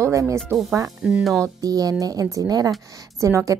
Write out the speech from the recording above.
De mi estufa no tiene encimera, sino que